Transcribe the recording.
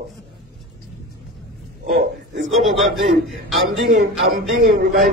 Oh, zikomo kwambiri. I'm being reminded.